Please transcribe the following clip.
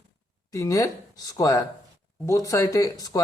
তিনের square, both সাইডে square.